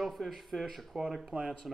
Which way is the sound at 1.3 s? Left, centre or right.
Right.